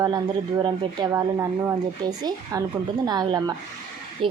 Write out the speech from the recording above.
వాళ్ళందరూ దూరం పెట్టేవాళ్ళు నన్ను అని చెప్పేసి అనుకుంటుంది నాగులమ్మ.